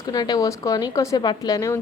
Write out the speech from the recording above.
పోసుకొని కొద్దిసేపు అట్లనే.